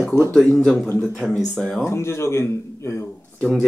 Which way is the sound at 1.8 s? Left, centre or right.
Left.